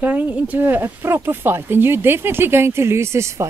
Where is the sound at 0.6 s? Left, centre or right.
Right.